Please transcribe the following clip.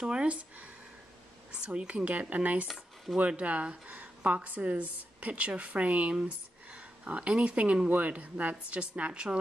Stores. So you can get a nice wood boxes, picture frames, anything in wood that's just natural.